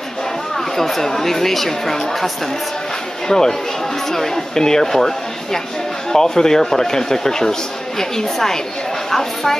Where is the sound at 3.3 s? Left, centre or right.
Centre.